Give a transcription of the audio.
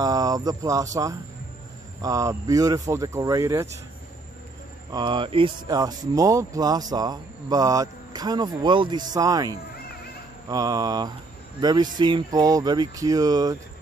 Of the plaza, beautiful decorated. It's a small plaza, but kind of well designed. Very simple, very cute.